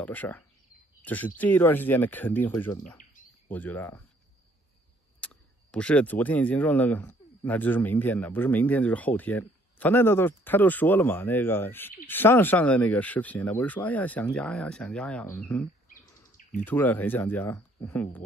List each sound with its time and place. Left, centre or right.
0.0 s speech: centre
5.2 s speech: centre
15.9 s bird vocalization: left
16.6 s speech: centre